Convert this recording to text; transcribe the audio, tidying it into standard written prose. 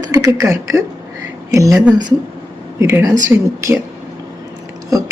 തുടക്കക്കാർക്ക് എല്ലാ ദിവസവും വീഡിയോ ഇടാൻ ശ്രമിക്കുക. ഓക്കെ.